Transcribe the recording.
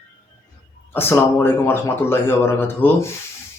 আসসালামু আলাইকুম রহমতুল্লাহি বারাকাতুহু।